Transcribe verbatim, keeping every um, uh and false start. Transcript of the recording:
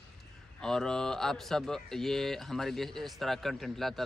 और आप सब ये हमारे लिए इस तरह कंटेंट लाता।